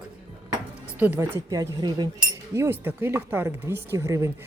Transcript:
125 гривень. І ось такий ліхтарик 200 гривень.